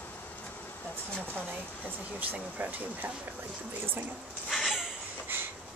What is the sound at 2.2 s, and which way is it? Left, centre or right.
Speech, right.